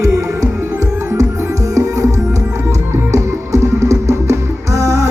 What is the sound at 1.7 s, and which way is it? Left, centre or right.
Music, right.